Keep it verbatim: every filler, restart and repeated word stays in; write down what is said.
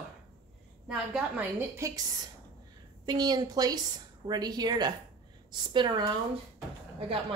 Now I've got my Knit Picks thingy in place, ready here to spin around. I got my